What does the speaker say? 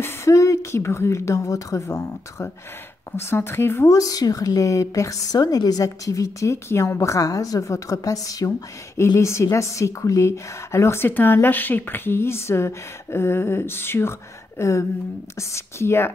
Feu qui brûle dans votre ventre. Concentrez-vous sur les personnes et les activités qui embrasent votre passion et laissez-la s'écouler. Alors c'est un lâcher-prise sur ce qui a